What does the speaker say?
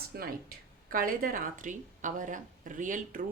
Night, ಕಳೆದ ರಾತ್ರಿ ಅವರ ರಿಯಲ್ ಟ್ರೂ.